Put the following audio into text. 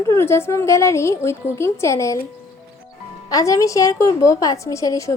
To Ruja's Mom Gallery with cooking channel. আজ আমি share করব পাঁচমিশালি।